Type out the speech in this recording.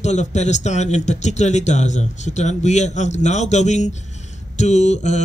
People of Palestine and particularly Gaza. Shukran. We are now going to